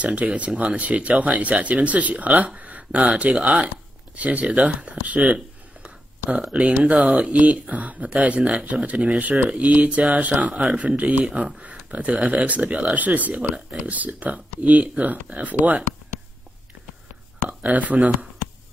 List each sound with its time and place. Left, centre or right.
0.0 s speech: right
11.2 s speech: centre
17.5 s speech: right